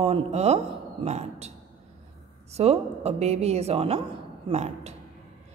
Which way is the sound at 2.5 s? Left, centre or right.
Right.